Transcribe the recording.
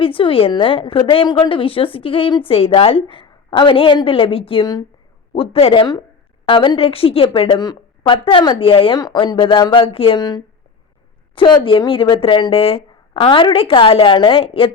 എന്ന് ഹൃദയം കൊണ്ട് വിശ്വസിക്കുകയും ചെയ്താൽ അവന് എന്ത് ലഭിക്കും? ഉത്തരം: അവൻ രക്ഷിക്കപ്പെടും. 10-ാം അധ്യായം 9-ാം വാക്യം. ചോദ്യം 22. ആരുടെ കാലാണ്?